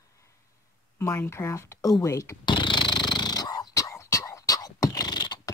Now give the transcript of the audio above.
Minecraft awake.